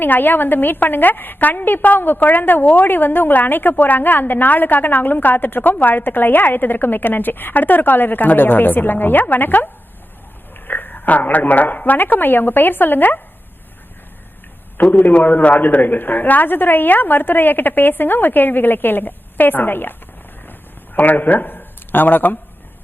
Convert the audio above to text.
நீங்க ஐயா வந்து மீட் பண்ணுங்க. கண்டிப்பா உங்க குழந்தை ஓடி வந்து உங்களை அணைக்க போறாங்க. அந்த நாளுக்காக நாங்களும் காத்துட்டு இருக்கோம். வாழ்த்துக்கள் ஐயா, அழைத்ததற்கு மிக்க நன்றி. அடுத்த ஒரு காலர் இருக்காங்க ஐயா, பேசிடலாங்க ஐயா. வணக்கம். வணக்கம் மேடம். வணக்கம் ஐயா, உங்க பெயர் சொல்லுங்க. தூத்துக்குடி மாவட்டத்தில் ராஜதுரை பேசுறேன். ராஜதுரை ஐயா, மருத்துவர் ஐயா கிட்ட பேசுங்க, உங்க கேள்விகளை கேளுங்க. பேசுங்க ஐயா. வணக்கம் சார். வணக்கம்.